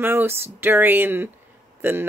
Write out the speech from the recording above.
Most during the